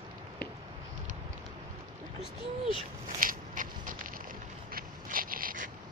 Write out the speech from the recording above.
Крыстиниш.